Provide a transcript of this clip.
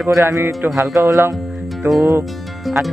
করে আমি একটু হালকা হলাম। তো।